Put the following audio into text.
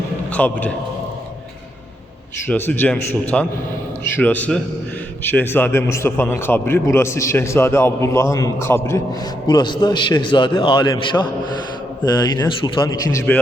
Kabri. Şurası Cem Sultan. Şurası Şehzade Mustafa'nın kabri. Burası Şehzade Abdullah'ın kabri. Burası da Şehzade Alemşah. Yine Sultan II.